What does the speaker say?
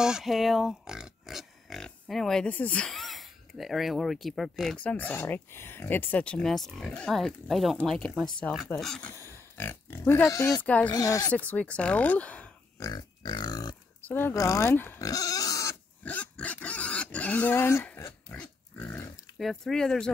Hail. Anyway, this is the area where we keep our pigs. I'm sorry. It's such a mess. I don't like it myself, but we got these guys when they were 6 weeks old. So they're growing. And then we have three others.